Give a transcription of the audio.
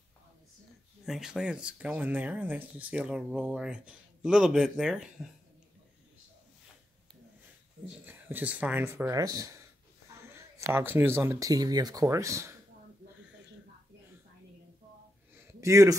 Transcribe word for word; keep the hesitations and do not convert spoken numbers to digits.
Actually, it's going there. You see a little roller, a little bit there, which is fine for us. Fox News on the T V, of course. Beautiful.